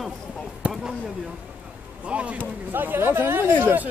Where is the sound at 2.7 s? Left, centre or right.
Right.